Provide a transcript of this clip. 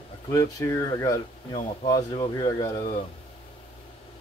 Clips here. I got, you know, my positive over here. I got a